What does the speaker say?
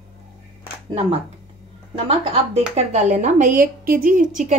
नमक आप देखकर डाल लेना। मैं 1 केजी चिकन।